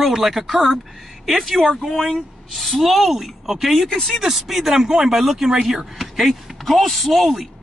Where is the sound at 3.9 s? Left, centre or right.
Centre.